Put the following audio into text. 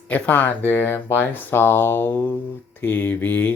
Efendim, Baysal TV.